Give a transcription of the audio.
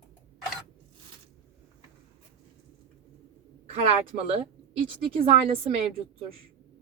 Karartmalı iç dikiz aynası mevcuttur.